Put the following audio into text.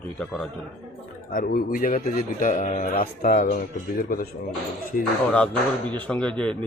সহযোগিতা করার জন্য। আর ওই জায়গাতে যে দুটা রাস্তা এবং একটা ব্রিজের কথা সেই রাজনগর ব্রিজের সঙ্গে যে।